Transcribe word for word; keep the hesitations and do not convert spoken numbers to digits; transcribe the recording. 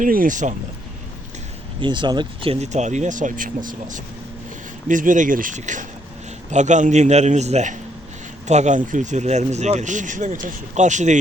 İnsanlığı. İnsanlık kendi tarihine sahip çıkması lazım. Biz böyle geliştik. Pagan dinlerimizle, pagan kültürlerimizle geliştik. Karşı değil.